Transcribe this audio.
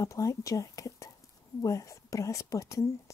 A black jacket with brass buttons.